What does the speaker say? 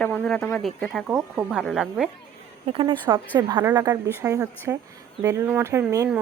বন্ধুরা তোমরা দেখতে থাকো, খুব ভালো লাগবে। এখানে সবচেয়ে ভালো লাগার বিষয় হচ্ছে বেলুড় মঠের মেন।